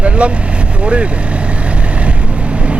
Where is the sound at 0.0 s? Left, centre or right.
Right.